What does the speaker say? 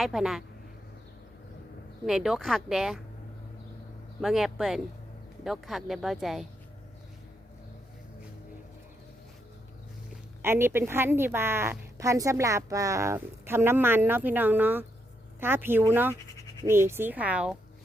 พะนะ ในดกคักแด เบิ่งแอปเปิล ดกคักแดเบ้าใจ อันนี้เป็นพันธุ์ที่ว่าพันธุ์สำหรับ ทำน้ำมันเนาะพี่น้องเนาะ ทาผิวเนาะนี่สีขาว